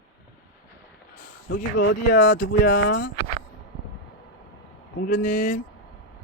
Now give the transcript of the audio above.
여기가 어디야, 두부야? 공주님.